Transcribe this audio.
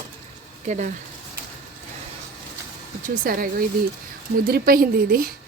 ఇక్కడ చూసారా, ఇది ముదిరిపోయింది ఇది.